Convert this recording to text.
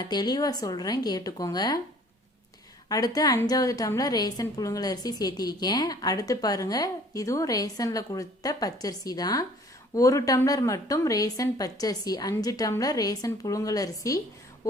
தெளிவாக சொல்கிறேன், கேட்டுக்கோங்க. அடுத்து 5வது டம்ளர் ரேஷன் புழுங்கல் அரிசி சேர்த்திருக்கேன். அடுத்து பாருங்கள், இதுவும் ரேஷனில் கொடுத்த பச்சரிசி தான். ஒரு டம்ளர் மட்டும் ரேஷன் பச்சரிசி, 5 டம்ளர் ரேஷன் புழுங்கல் அரிசி,